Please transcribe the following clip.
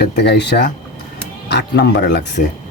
থেকে আইসা 8 নম্বরে লাগছে।